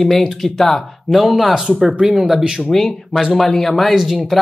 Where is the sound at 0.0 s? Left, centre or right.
Centre.